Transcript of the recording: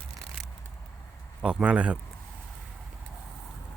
ออกมาแล้วครับ